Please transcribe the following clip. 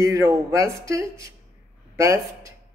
Zero wastage, best.